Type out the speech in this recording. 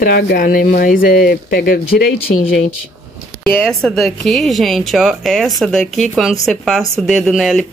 Estragar, né? Mas pega direitinho, gente. E essa daqui, gente, ó, essa daqui, quando você passa o dedo nela e